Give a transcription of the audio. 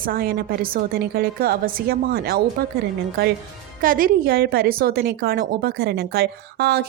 ரசாயன பரிசோதனைகளுக்கு அவசியமான உபகரணங்கள், கதிரியல் பரிசோதனைக்கான உபகரணங்கள் ஆகிய.